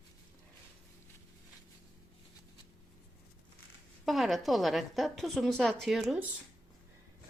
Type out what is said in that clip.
Baharat olarak da tuzumuzu atıyoruz.